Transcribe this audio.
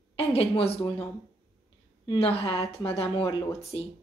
Engedj mozdulnom! Na hát, Madame Orlóci!